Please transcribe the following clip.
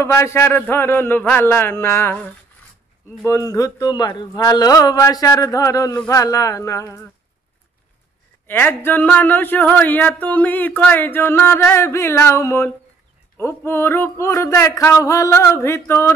ভালোবাসার ধরন ভালা না, বন্ধু তোমার ভালোবাসার ধরন ভালা না। একজন মানুষ হইয়া তুমি কয়জনারে বিলাও মন, উপর উপর দেখাও ভালো ভিতর।